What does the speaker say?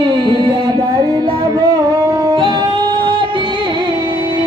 तुझ्या दारी लागो. कधी.